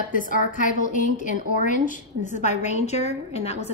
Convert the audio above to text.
This archival ink in orange, and this is by Ranger, and that was